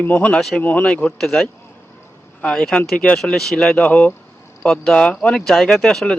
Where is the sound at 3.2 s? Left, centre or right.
Centre.